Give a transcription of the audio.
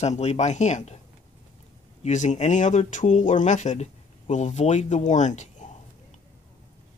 Assembly by hand. Using any other tool or method will void the warranty.